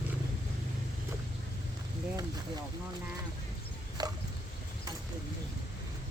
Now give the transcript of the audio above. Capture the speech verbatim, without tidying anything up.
แดงจะไปออกนอนนา ไปกินเลย.